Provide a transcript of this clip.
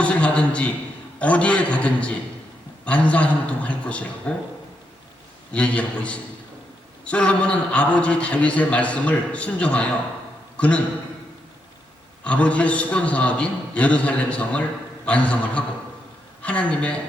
무엇을 하든지 어디에 가든지 만사형통할 것이라고 얘기하고 있습니다. 솔로몬은 아버지 다윗의 말씀을 순종하여 그는 아버지의 수건 사업인 예루살렘 성을 완성을 하고 하나님의